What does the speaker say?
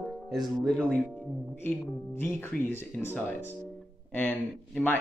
has literally decreased in size. And